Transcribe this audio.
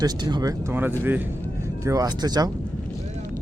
Testing হবে, তোমরা যদি কেউ আসতে চাও।